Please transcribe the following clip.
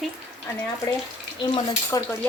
અને આપણે એમન જ કડકડિયા.